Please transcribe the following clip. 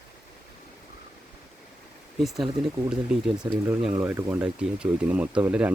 ഈ സ്ഥലത്തിന്റെ കൂടുതൽ ഡീറ്റെയിൽസ് അറിയേണ്ടവർ ഞങ്ങളുമായിട്ട് കോൺടാക്ട് ചെയ്യുക. ചോദിക്കുന്ന മൊത്തം വില.